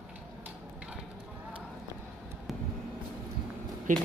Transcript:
फिर।